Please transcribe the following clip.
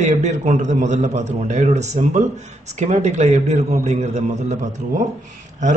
எப்படி இருக்குன்றதை முதல்ல பார்த்துருவோம். டயோடோட சிம்பிள் ஸ்கிமேட்டிக்கில் எப்படி இருக்கும் அப்படிங்கிறத முதல்ல பார்த்துருவோம்.